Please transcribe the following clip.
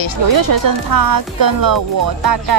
有一个学生，他跟了我大概。